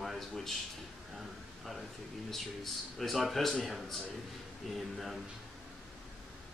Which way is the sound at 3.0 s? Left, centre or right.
Centre.